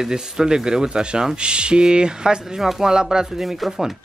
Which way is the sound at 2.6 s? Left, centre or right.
Centre.